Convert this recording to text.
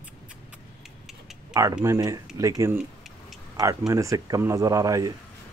8 महीने, लेकिन 8 महीने से कम नज़र आ रहा है ये।